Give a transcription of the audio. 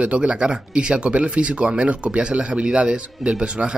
Le toque la cara. Y si al copiar el físico al menos copiase las habilidades del personaje.